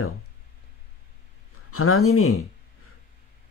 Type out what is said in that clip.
하나님이.